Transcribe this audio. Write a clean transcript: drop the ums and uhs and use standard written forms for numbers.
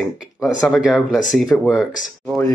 Let's have a go. Let's see if it works.